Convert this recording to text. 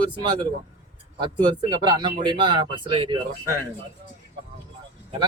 வருஷமா இருக்கும். 10 வருஷத்துக்கு அப்புறம் அண்ணன் மூலியமா பஸ்ல ஏறி வர்றோம். எல்லாம்.